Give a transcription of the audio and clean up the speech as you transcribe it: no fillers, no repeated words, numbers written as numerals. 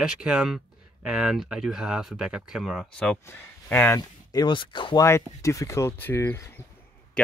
Dashcam, and I do have a backup camera. So, and it was quite difficult to get.